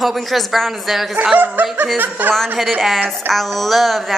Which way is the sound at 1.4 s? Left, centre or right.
Right.